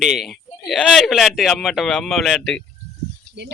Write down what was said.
ஏய் விளையாட்டு, அம்மாட்ட அம்மா விளையாட்டு.